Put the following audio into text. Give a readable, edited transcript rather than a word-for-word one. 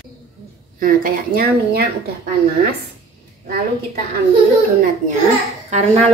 Nah, kayaknya minyak udah panas. Lalu kita ambil donatnya. Karena